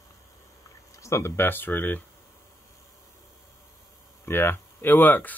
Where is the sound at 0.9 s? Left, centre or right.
Left.